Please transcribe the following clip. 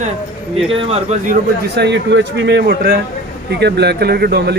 ठीक है, हमारे पास 0 पर जिस ये 2 HP में ये मोटर है, ठीक है, ब्लैक कलर के डोमली।